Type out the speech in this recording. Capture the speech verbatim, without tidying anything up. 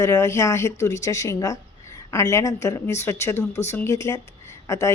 तर ह्या आहेत तुरीच्या शेंगा. आणल्यानंतर मी स्वच्छ धुवून पुसून घेतल्यात. आता.